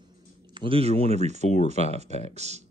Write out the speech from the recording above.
Well, these are one every 4 or 5 packs.